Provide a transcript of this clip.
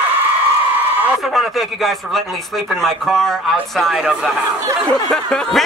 I also want to thank you guys for letting me sleep in my car outside of the house.